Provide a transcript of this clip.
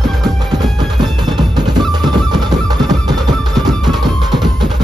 (no speech)